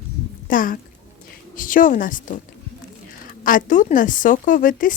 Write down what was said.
Так, що в нас тут? А тут у нас соковитий.